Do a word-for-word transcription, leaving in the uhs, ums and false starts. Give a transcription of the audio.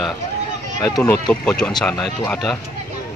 Nah, itu nutup pojokan sana itu ada.